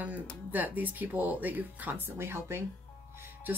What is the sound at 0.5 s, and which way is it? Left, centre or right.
Speech, right.